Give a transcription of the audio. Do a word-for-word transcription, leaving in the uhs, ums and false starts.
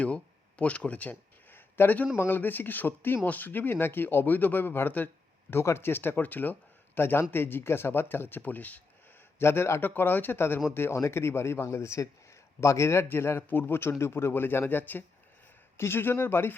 Post করেছেন। তেরো জন বাংলাদেশি কি সত্যিই মৎস্যজীবী নাকি অবৈধভাবে ভারতে ঢোকার চেষ্টা করছিল তা জানতে জিজ্ঞাসাবাদ চালাচ্ছে পুলিশ। যাদের আটক করা হয়েছে তাদের মধ্যে অনেকেরই বাড়ি বাংলাদেশের বাগেরহাট জেলার পূর্ব চণ্ডীপুরে বলে জানা যাচ্ছে। কিছু জনের বাড়ি।